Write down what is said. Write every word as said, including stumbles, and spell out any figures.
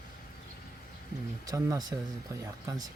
음, 잣나무에서도 약간씩.